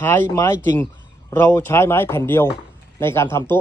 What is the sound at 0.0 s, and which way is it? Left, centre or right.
Speech, centre.